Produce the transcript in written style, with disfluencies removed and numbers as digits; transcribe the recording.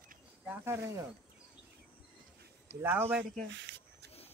क्या कर रहे हो? हिलाओ बैठ के।